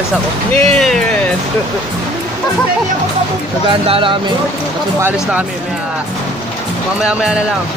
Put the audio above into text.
Ako. Yes! Naghahanda na kami. Kasi paalis na kami. Mamaya-maya na lang.